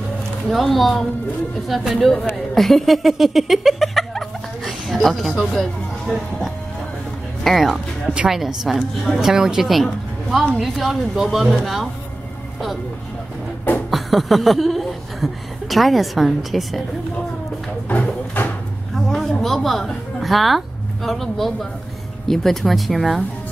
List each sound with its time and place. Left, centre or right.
0.5 s speech: centre
7.7 s speech: centre
8.3 s speech: centre
13.8 s chuckle: centre
17.8 s a sound: left
18.9 s a woman's voice: centre